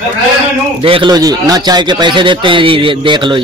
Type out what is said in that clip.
देख लो जी, ना चाय के पैसे देते हैं जी, देख लो जी।